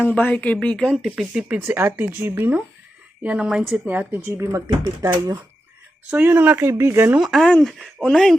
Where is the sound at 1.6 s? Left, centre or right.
Right.